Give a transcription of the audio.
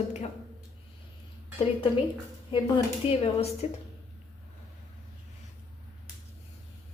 घ्या. तर इथं मी हे भरते व्यवस्थित.